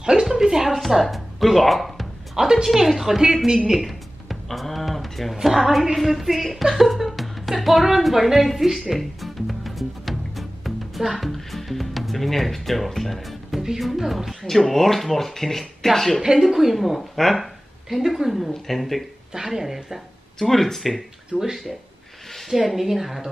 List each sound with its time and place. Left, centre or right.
0.0 s a sound: right
0.7 s a woman's voice: centre
2.3 s speech: centre
3.4 s speech: centre
3.8 s a woman's voice: centre
8.9 s music: centre
13.7 s a woman's voice: centre
14.5 s speech: centre
16.3 s a woman's voice: centre
19.3 s speech: centre
20.3 s speech: centre
21.3 s speech: left
22.5 s speech: centre